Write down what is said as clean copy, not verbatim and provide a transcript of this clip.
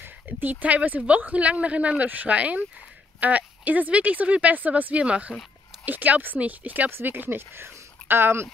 Die teilweise wochenlang nacheinander schreien. Ist es wirklich so viel besser, was wir machen? Ich glaub's nicht. Ich glaub's wirklich nicht.